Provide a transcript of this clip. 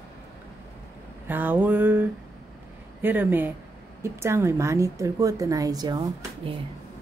라울 여름에 잎장을 많이 떨구었던 아이죠. 예.